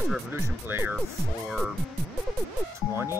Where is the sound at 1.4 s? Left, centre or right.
Centre.